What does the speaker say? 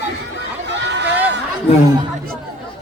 네.